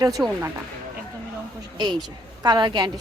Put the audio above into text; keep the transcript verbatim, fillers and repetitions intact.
এটা হচ্ছে ওড়নাটা। একদমই রংকশ। এই যে কালার গ্যারান্টি।